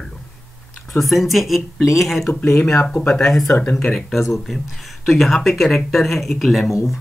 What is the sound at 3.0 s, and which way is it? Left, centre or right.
Speech, centre.